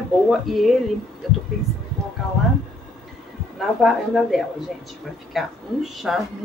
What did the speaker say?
Boa, e ele, eu tô pensando em colocar lá na varanda dela, gente. Vai ficar um charme.